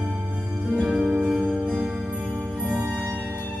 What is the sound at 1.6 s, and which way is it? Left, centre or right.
Music, centre.